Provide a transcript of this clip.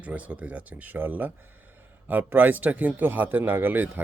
Dress হতে যাচ্ছে ইনশাআল্লাহ। আর প্রাইসটা কিন্তু হাতের নাগালেই থাকবে।